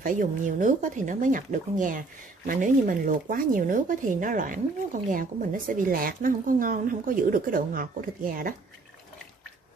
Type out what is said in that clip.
Phải dùng nhiều nước thì nó mới ngập được con gà. Mà nếu như mình luộc quá nhiều nước thì nó loãng, con gà của mình nó sẽ bị lạc, nó không có ngon, nó không có giữ được cái độ ngọt của thịt gà đó.